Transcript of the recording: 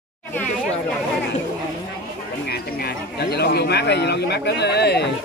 Trăm ngàn, trăm ngàn. Cho chị Loan vô mát đi, chị Loan vô mát đứng đi.